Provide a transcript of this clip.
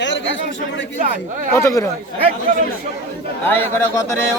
কত করে? কত রে?